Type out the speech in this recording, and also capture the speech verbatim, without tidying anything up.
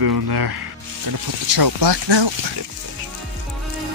Doing there. Gonna put the trout back now.